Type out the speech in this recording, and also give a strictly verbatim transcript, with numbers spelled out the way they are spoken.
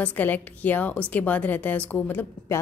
Collect किया, उसके बाद रहता है उसको मतलब प्याज।